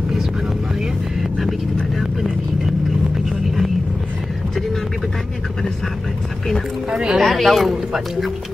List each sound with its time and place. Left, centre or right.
6.9 s speech: centre
7.2 s speech: centre